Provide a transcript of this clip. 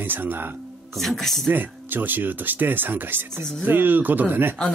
員さんが参加してね、聴衆として参加しててということでね。